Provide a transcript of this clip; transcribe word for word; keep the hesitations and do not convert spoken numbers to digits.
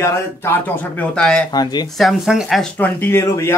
ग्यारह चार चौसठ में होता है। हाँ जी। सैमसंग एस ट्वेंटी ले लो भैया।